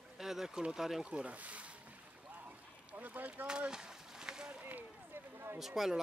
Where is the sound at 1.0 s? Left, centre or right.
Right.